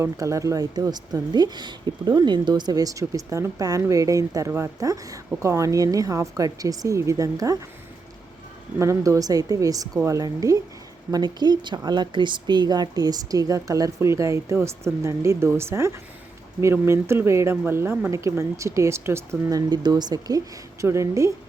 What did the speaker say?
కలర్లో అయితే వస్తుంది. ఇప్పుడు నేను దోశ వేసి చూపిస్తాను. ప్యాన్ వేడైన తర్వాత ఒక ఆనియన్ని హాఫ్ కట్ చేసి ఈ విధంగా మనం దోశ అయితే వేసుకోవాలండి. మనకి చాలా క్రిస్పీగా, టేస్టీగా, కలర్ఫుల్గా అయితే వస్తుందండి దోశ. మీరు మెంతులు వేయడం వల్ల మనకి మంచి టేస్ట్ వస్తుందండి దోశకి. చూడండి.